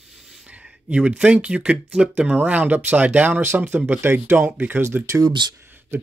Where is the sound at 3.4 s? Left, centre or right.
Right.